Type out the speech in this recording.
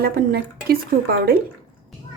पण नक्कीच खूप आवडेल.